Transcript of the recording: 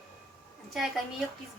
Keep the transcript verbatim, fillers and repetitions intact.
आणि चाय काय मी एकटीच.